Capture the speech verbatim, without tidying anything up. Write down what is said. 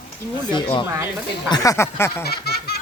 อีงูเหลือม สี่ออก หมานี่มันเป็นไผ